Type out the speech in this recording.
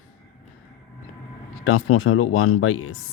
Transformation হলো 1 by S.